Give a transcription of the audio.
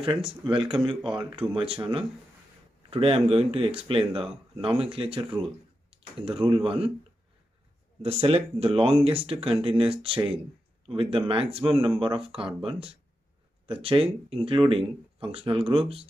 Friends, welcome you all to my channel. Today I am going to explain the nomenclature rule. In the rule 1, the select the longest continuous chain with the maximum number of carbons, the chain including functional groups.